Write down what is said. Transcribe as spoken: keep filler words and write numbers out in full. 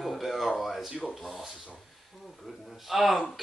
You've got better eyes. You've got glasses on. Oh, goodness. Oh,